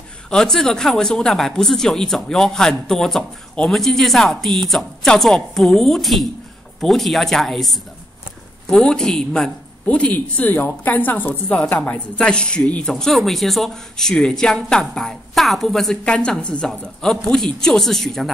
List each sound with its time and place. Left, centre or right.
0.3 s a woman's voice: centre
9.8 s a woman's voice: centre
12.9 s a woman's voice: centre